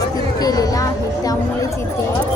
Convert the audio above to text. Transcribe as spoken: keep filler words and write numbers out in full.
केलेला आहे, त्यामुळेच इथे.